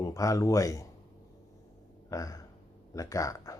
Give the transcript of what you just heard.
งผ้ารวย แล้วก็